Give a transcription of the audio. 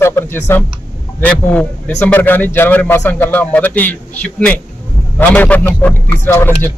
స్థాపన చేశాం. రేపు డిసెంబర్ కానీ జనవరి మాసం కల్లా మొదటి షిప్ ని రామాయపట్నం పోర్టుకి తీసుకురావాలని చెప్పి.